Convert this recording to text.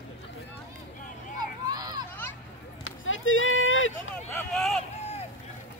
Set the edge! Wrap up!